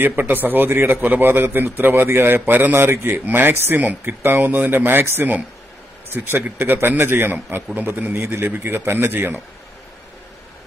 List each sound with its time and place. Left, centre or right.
0.0 s a man's voice: right
3.3 s a man's voice: right